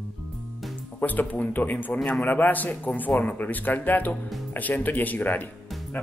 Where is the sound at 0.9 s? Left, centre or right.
Left.